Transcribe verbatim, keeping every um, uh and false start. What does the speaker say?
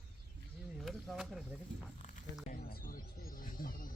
ఎవరు ప్రభాకర్ రెడ్డి దగ్గర?